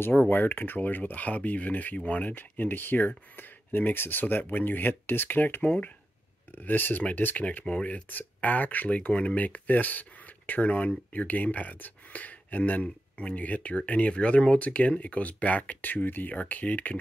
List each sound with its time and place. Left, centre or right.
0.0 s speech: left